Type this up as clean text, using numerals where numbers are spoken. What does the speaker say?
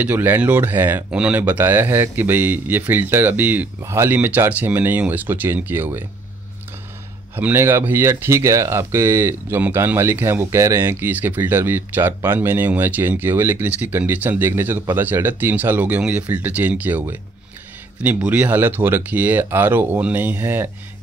जो लैंडलॉर्ड हैं उन्होंने बताया है कि भाई ये फ़िल्टर अभी हाल ही में 4-6 महीने नहीं हुए इसको चेंज किए हुए। हमने कहा भैया ठीक है, आपके जो मकान मालिक हैं वो कह रहे हैं कि इसके फ़िल्टर भी 4-5 महीने हुए हैं चेंज किए हुए, लेकिन इसकी कंडीशन देखने से तो पता चल रहा है 3 साल हो गए होंगे ये फ़िल्टर चेंज किए हुए। इतनी बुरी हालत हो रखी है, RO on नहीं है।